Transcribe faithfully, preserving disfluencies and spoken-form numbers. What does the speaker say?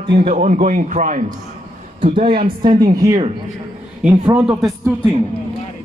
In the ongoing crimes. Today I'm standing here in front of the Storting.